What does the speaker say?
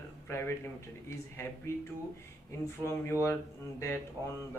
Private Limited is happy to inform you that on the